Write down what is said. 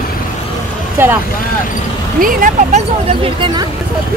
चला, मी ना पप्पांसोबत फिरते ना.